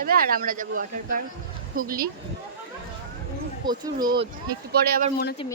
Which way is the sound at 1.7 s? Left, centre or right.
Right.